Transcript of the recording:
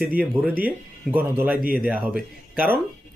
দিয়ে ভরে দিয়ে গণদোলায় দিয়ে দেয়া হবে। কারণ